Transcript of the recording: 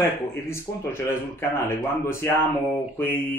Ecco, il riscontro ce l'hai sul canale quando siamo quei